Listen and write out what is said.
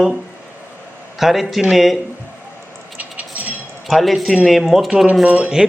taretini, paletini, motorunu.